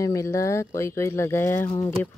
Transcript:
मिला, कोई कोई लगाया होंगे।